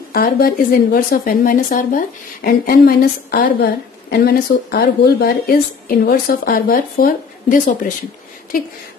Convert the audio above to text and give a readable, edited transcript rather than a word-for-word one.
R bar is inverse of n minus r bar and n minus r bar, n minus r whole bar is inverse of r bar for this operation, ठीक।